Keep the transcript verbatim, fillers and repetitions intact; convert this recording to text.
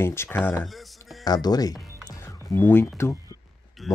Gente, cara, adorei. Muito bom.